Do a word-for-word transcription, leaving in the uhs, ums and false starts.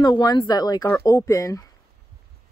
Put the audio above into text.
The ones that like are open.